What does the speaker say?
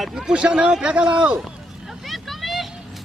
Não puxa não, pega lá, ô. Eu pego, calma aí.